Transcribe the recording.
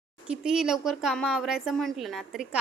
कितीही लवकर कामं आवरायचं म्हटलं ना तरी.